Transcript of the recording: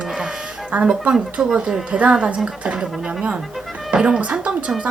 나는 먹방 유튜버들 대단하다는 생각 드는 게 뭐냐면 이런 거 산더미처럼.